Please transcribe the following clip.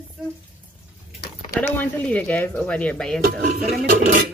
I don't want to leave you guys over there by yourself, so let me take you.